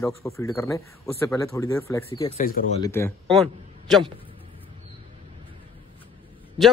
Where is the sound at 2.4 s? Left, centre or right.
Left.